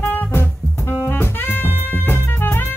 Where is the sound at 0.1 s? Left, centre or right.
Left.